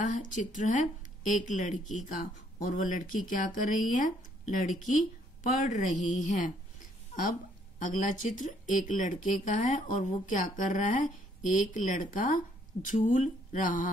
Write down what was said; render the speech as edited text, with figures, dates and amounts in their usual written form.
चित्र है एक लड़की का, और वो लड़की क्या कर रही है? लड़की पढ़ रही है। अब अगला चित्र एक लड़के का है और वो क्या कर रहा है? एक लड़का झूल रहा।